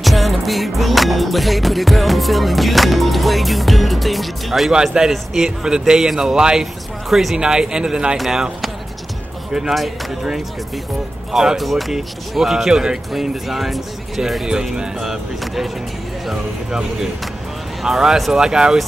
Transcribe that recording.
Trying to be rude, but hey, pretty girl, I'm feeling you. The way you do the things you do. All right, you guys, that is it for the day in the life. Crazy night, end of the night now. Good night, good drinks, good people. Shout out to Wookie. Wookie killed it. Very clean designs, very Jay Fields, clean man. Presentation. So good job, Wookie. Good. All right, so like I always